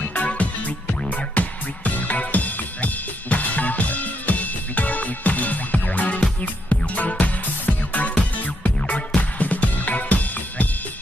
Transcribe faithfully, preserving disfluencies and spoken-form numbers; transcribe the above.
(no speech)